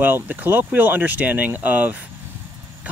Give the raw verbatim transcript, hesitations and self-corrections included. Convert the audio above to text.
Well, the colloquial understanding of